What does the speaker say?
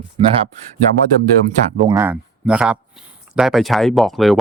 นะครับย้ำว่าเดิมๆจากโรงงานนะครับ ได้ไปใช้บอกเลย